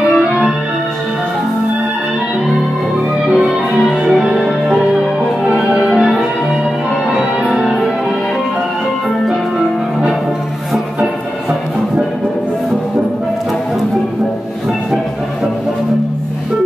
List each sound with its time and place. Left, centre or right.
0.2 s music: centre
3.7 s music: centre
7.5 s music: centre